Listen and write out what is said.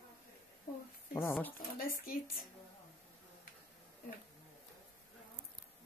Åh, fy satan vad läskigt.